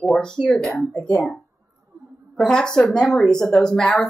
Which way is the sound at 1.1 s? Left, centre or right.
Centre.